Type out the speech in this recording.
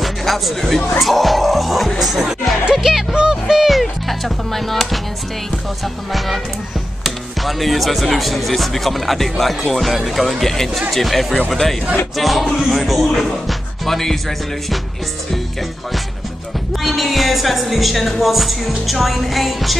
Absolutely. To get more food! Catch up on my marking and stay caught up on my marking. My New Year's resolutions is to become an addict like Corner and to go and get hench at gym every other day. My New Year's resolution is to get promotion at McDonald's. My New Year's resolution was to join a gym.